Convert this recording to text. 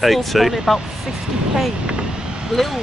80. Probably about 50p. Little.